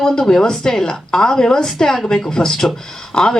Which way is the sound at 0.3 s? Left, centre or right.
Centre.